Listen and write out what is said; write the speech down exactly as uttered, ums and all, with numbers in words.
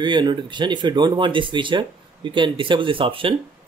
Your notification. If you don't want this feature, you can disable this option.